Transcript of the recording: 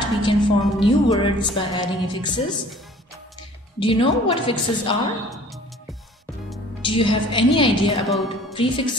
We can form new words by adding affixes. Do you know what affixes are? Do you have any idea about prefixes?